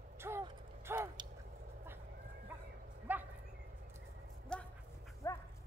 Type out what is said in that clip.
Twirl, twirl.